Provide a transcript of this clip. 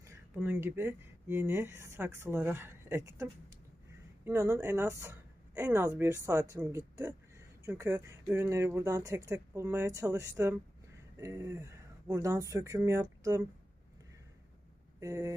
Bunun gibi yeni saksılara ektim. İnanın en az bir saatim gitti. Çünkü ürünleri buradan tek tek bulmaya çalıştım. Buradan söküm yaptım.